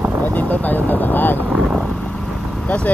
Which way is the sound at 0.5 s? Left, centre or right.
Left.